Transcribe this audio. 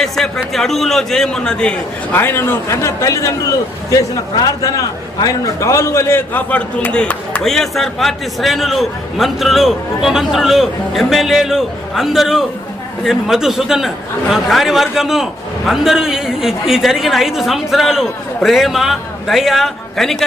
వేసే ప్రతి అడుగులో జయమున్నది. ఆయనను కన్న తల్లిదండ్రులు చేసిన ప్రార్థన ఆయనను డాలు వలె కాపాడుతుంది. వైఎస్ఆర్ పార్టీ శ్రేణులు, మంత్రులు, ఉప మంత్రులు, ఎమ్మెల్యేలు అందరూ, మధుసూదన్ కార్యవర్గము అందరూ ఈ జరిగిన 5 సంవత్సరాలు ప్రేమ, దయ, కనిక.